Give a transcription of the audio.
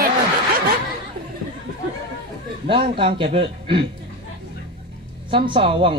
Nang kang ke pe. Samsa wang.